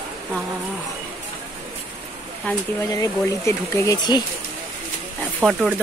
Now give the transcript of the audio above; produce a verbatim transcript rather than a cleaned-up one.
শান্তিবাজারের গলিতে ঢুকে গেছি ফটোর।